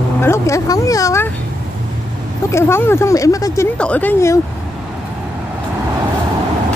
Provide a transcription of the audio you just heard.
Mà lúc giải phóng vô á, lúc giải phóng rồi Thông Mỹ mới có 9 tuổi cái nhiêu.